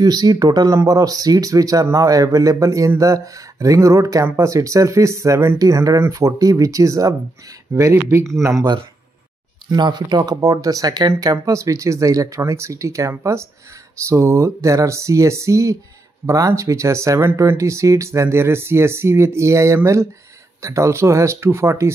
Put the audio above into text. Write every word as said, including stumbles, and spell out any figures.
You see, total number of seats which are now available in the Ring Road campus itself is seventeen hundred forty, which is a very big number. Now if you talk about the second campus, which is the Electronic City campus, so there are C S C branch which has seven twenty seats. Then there is C S C with A I M L that also has two forty.